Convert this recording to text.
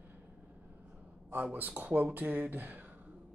I was quoted.